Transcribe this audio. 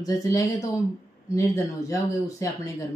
जच लेंगे तो निर्धन हो जाओगे, उससे अपने घर।